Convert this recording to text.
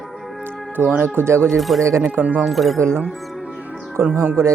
তো অনেক খোঁজাখুঁজির পরে এখানে কনফার্ম করে ফেললাম। কনফার্ম করে।